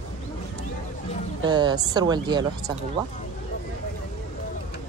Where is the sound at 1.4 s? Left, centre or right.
Centre.